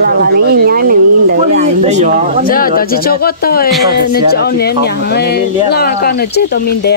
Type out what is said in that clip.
Giờ tao chỉ cho có tôi nó cho nè nhà lo con nó chết tao mình để.